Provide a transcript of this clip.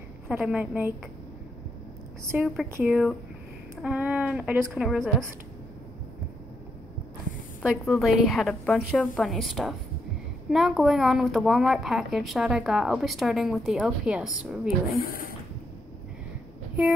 that I might make. Super cute, and I just couldn't resist. Like, the lady had a bunch of bunny stuff. Now going on with the Walmart package that I got, I'll be starting with the LPS reviewing. Here